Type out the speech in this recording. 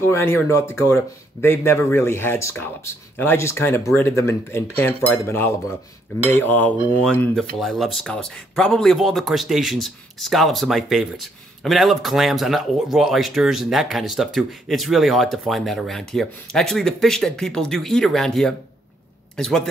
Around here in North Dakota, they've never really had scallops. And I just kind of breaded them and pan-fried them in olive oil. And they are wonderful. I love scallops. Probably of all the crustaceans, scallops are my favorites. I mean, I love clams and raw oysters and that kind of stuff too. It's really hard to find that around here. Actually, the fish that people do eat around here is what